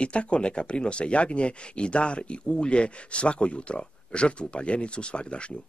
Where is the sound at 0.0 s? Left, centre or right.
Left.